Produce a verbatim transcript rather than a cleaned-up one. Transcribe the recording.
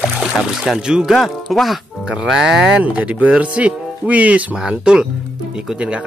Kita bersihkan juga. Wah, keren, jadi bersih. Wih, mantul. Ikutin kakak.